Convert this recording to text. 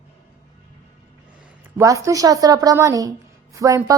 वास्तुशास्त्राप्रमाणे स्वयंपाक.